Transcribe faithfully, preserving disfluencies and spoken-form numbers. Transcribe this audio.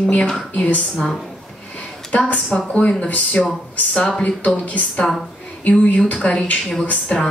Мех и весна. Так спокойно все, сабли тонкий стан и уют коричневых стран.